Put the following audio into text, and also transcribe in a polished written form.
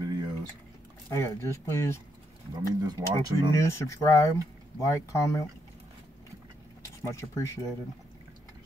Videos. Okay, just please. Don't be just watching. If you're new, subscribe, like, comment. It's much appreciated.